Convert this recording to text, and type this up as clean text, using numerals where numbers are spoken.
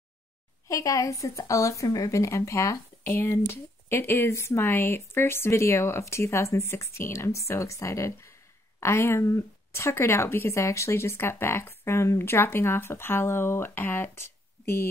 Hey guys, it's Ella from Urban Empath, and it is my first video of 2016. I'm so excited. I am tuckered out because I actually just got back from dropping off Apollo at the